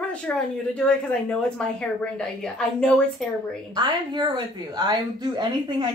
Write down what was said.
Pressure on you to do it because I know it's my harebrained idea. I know it's harebrained. I am here with you. I will do anything I